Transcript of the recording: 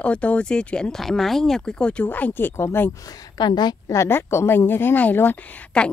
Ô tô di chuyển thoải mái nha quý cô chú anh chị của mình. Còn đây là đất của mình như thế này luôn. Cạnh.